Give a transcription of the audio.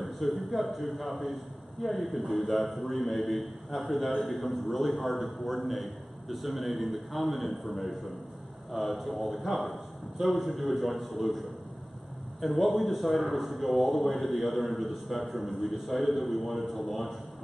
So if you've got two copies, yeah, you can do that, three maybe. After that, it becomes really hard to coordinate disseminating the common information to all the copies. So we should do a joint solution. And what we decided was to go all the way to the other end of the spectrum, and we decided that we wanted to launch